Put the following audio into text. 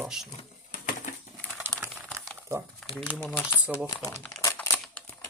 Страшно. Так, ріжемо наш целофан.